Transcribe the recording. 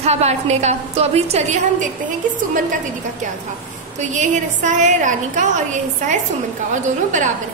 था बांटने का। तो अभी चलिए हम देखते हैं कि सुमन का तरीका क्या था। तो ये हिस्सा है रानी का और ये हिस्सा है सुमन का, और दोनों बराबर।